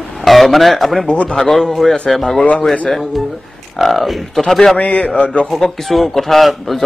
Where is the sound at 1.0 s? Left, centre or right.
Left.